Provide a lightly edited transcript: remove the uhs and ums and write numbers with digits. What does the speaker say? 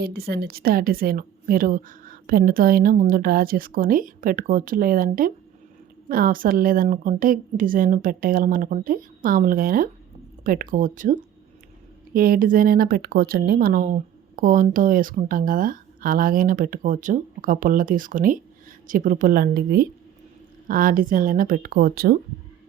ఏ design నచ్చితే ఆ design మీరు పెన్నుతో అయినా ముందు డ్రా చేసుకొని పెట్టుకోవచ్చు. లేదంటే అవసరం లేదనుకుంటే డిజైన్ పెట్టగలం అనుకుంటే మామూలుగా అయినా పెట్టుకోవచ్చు. ఏ డిజైన్ అయినా పెట్టుకోవచ్చండి. మనం కోన్తో వేసుకుంటాం కదా, అలాగైనా పెట్టుకోవచ్చు. ఒక పుల్ల తీసుకుని, చిపురు పుల్ల అండి ఇది, ఆ డిజైన్లైనా పెట్టుకోవచ్చు.